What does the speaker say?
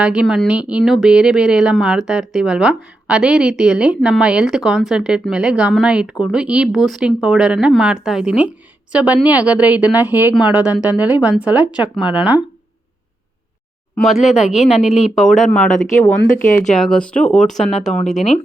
ರಾಗಿ ಮಣ್ಣಿ ಇನ್ನೂ ಬೇರೆ ಬೇರೆ ಎಲ್ಲ ಮಾಡ್ತಾ ಇರ್ತೀವಲ್ವ, ಅದೇ ರೀತಿಯಲ್ಲಿ ನಮ್ಮ ಹೆಲ್ತ್ ಕಾನ್ಸಂಟ್ರೇಟ್ ಮೇಲೆ ಗಮನ ಇಟ್ಕೊಂಡು ಈ ಬೂಸ್ಟಿಂಗ್ ಪೌಡರನ್ನು ಮಾಡ್ತಾ ಇದ್ದೀನಿ. ಸೊ ಬನ್ನಿ ಹಾಗಾದರೆ ಇದನ್ನು ಹೇಗೆ ಮಾಡೋದಂತಂದೇಳಿ ಒಂದು ಸಲ ಚೆಕ್ ಮಾಡೋಣ. ಮೊದಲೇದಾಗಿ ನಾನಿಲ್ಲಿ ಈ ಪೌಡರ್ ಮಾಡೋದಕ್ಕೆ 1 kg ಆಗೋಷ್ಟು ಓಟ್ಸನ್ನು ತೊಗೊಂಡಿದ್ದೀನಿ.